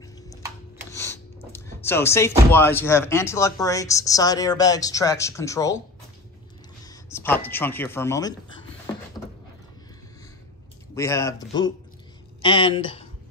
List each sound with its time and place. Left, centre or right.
0.9 s speech: centre
6.8 s speech: centre
11.0 s speech: centre